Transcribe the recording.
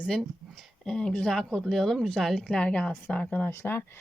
Güzel kodlayalım. Güzellikler gelsin arkadaşlar.